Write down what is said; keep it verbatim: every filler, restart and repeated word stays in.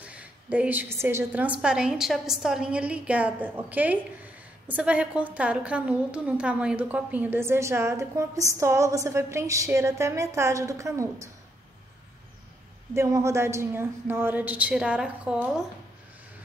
Desde que seja transparente e a pistolinha ligada, ok? Você vai recortar o canudo no tamanho do copinho desejado e com a pistola você vai preencher até a metade do canudo. Dê uma rodadinha na hora de tirar a cola.